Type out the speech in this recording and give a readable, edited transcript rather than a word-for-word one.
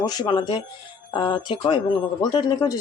অবশ্যই বানাতে থেকো এবং আমাকে বলতে থেকো যে।